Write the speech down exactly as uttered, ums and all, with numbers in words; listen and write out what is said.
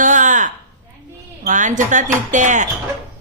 వాంచుతా తిట్టే.